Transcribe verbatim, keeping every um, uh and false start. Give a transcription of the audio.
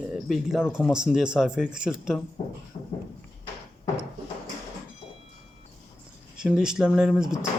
Bilgiler okumasın diye sayfayı küçülttüm. Şimdi işlemlerimiz bitti.